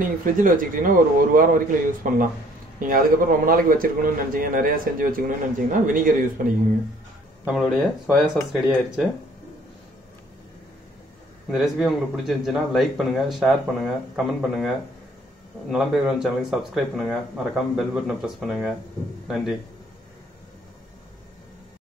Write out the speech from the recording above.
நீங்கள் ஃப்ரிட்ஜில் வச்சுக்கிட்டிங்கன்னா ஒரு வாரம் வரைக்கும் யூஸ் பண்ணலாம். நீங்கள் அதுக்கப்புறம் ரொம்ப நாளைக்கு வச்சுருக்கணும்னு நினச்சிங்க, நிறையா செஞ்சு வச்சுக்கணும்னு நினச்சிங்கன்னா வினிகர் யூஸ் பண்ணிக்கோங்க. நம்மளுடைய soya sauce ready ஆயிடுச்சு. இந்த ரெசிபி உங்களுக்கு பிடிச்சிருந்துச்சுன்னா லைக் பண்ணுங்கள், ஷேர் பண்ணுங்கள், கமெண்ட் பண்ணுங்கள். நலம் பெறுவோம் சேனலுக்கு சப்ஸ்கிரைப் பண்ணுங்கள். மறக்காமல் பெல் பட்டனை ப்ரெஸ் பண்ணுங்கள். நன்றி.